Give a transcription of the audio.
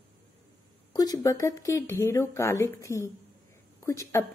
कुछ बकत के ढेरों कालिख थी, कुछ।